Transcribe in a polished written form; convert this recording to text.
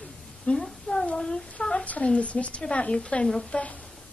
Hmm? I'm telling Miss Mister about you playing rugby.